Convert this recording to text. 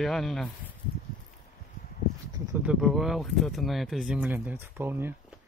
Реально, что-то добывал кто-то на этой земле, да это вполне.